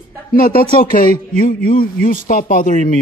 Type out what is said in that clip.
No, that's okay. You stop bothering me.